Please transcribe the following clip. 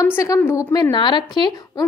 कम से कम धूप में ना रखें।